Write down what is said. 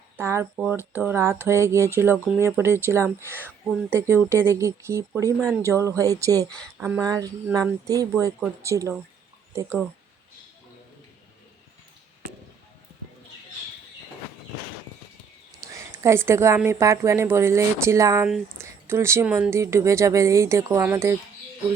তারপর তো রাত হয়ে গিয়েছিল, ঘুমিয়ে পড়েছিলাম। ঘুম থেকে উঠে দেখি কি পরিমাণ জল হয়েছে, আমার নামতেই ভয় করছিল। দেখো গাইস, দেখো আমি পার্ট ওয়ানে বলেছিলাম তুলসী মন্দির ডুবে যাবে। এই দেখো আমাদের।